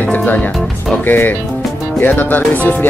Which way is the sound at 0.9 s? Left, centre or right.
Left.